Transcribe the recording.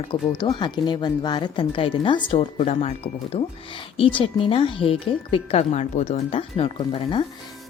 ಮಾಡ್ಕೋಬಹುದು. ಹಾಗೆಯೇ ಒಂದು ವಾರದ ತನಕ ಇದನ್ನು ಸ್ಟೋರ್ ಕೂಡ ಮಾಡ್ಕೋಬಹುದು. ಈ ಚಟ್ನಿನ ಹೇಗೆ ಕ್ವಿಕ್ಕಾಗಿ ಮಾಡ್ಬೋದು ಅಂತ ನೋಡ್ಕೊಂಡು ಬರೋಣ.